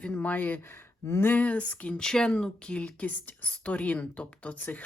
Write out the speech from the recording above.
Він має нескінченну кількість сторін, тобто цих.